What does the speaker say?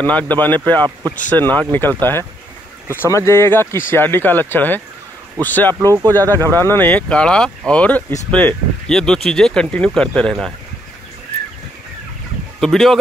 नाक दबाने पे आप कुछ से नाक निकलता है तो समझ जाइएगा कि CRD का लक्षण है। उससे आप लोगों को ज़्यादा घबराना नहीं है। काढ़ा और स्प्रे ये दो चीज़ें कंटिन्यू करते रहना है। तो वीडियो।